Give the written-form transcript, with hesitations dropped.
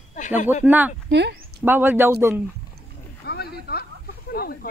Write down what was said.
Lagot na. Hmm? Bawal daw dun.